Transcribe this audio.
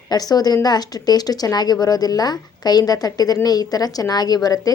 ಲಟ್ಸೋದ್ರಿಂದ ಅಷ್ಟು ಟೇಸ್ಟು ಚೆನ್ನಾಗಿ ಬರೋದಿಲ್ಲ, ಕೈಯಿಂದ ತಟ್ಟಿದ್ರೇ ಈ ಥರ ಚೆನ್ನಾಗಿ ಬರುತ್ತೆ.